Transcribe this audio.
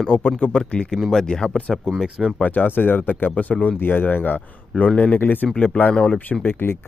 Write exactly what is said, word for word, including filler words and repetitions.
Open के ऊपर click करने के बाद यहाँ पर से आपको मैक्सिमम पचास हज़ार तक का पर्सनल लोन दिया जाएगा। लोन लेने के लिए simply apply now वाले ऑप्शन पे क्लिक।